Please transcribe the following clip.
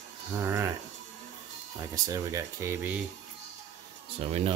All right, like I said, we got KB, so we know.